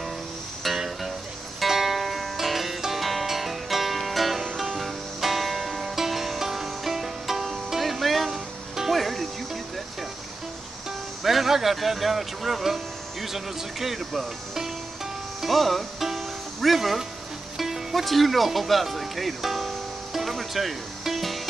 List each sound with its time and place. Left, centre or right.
0.7 s music: centre
11.2 s speech: centre
15.4 s music: centre
17.9 s music: centre